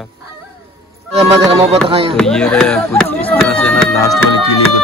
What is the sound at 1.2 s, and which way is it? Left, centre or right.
Music, right.